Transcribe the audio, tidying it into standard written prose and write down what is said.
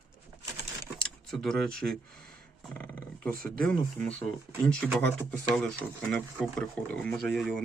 Це, до речі, досить дивно, тому що інші багато писали, що вони поприходили. Може, я його